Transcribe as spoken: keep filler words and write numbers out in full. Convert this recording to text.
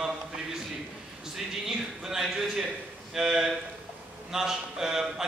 Привезли. Среди них вы найдете э, наш э,